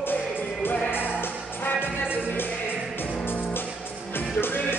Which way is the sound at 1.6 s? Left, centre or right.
Left.